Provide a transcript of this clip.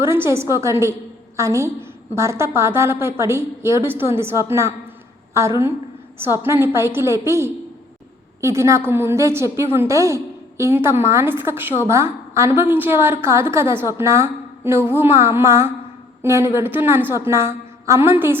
దూరం చేసుకోకండి అని భర్త పాదాలపై పడి ఏడుస్తోంది స్వప్న. అరుణ్ స్వప్నని పైకి లేపి, ఇది నాకు ముందే చెప్పి ఉంటే ఇంత మానసిక క్షోభ అనుభవించేవారు కాదు కదా స్వప్న, నువ్వు మా అమ్మ. నేను వెళుతున్నాను స్వప్న, అమ్మని.